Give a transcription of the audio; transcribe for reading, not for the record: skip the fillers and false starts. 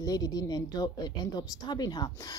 Lady didn't end up stabbing her.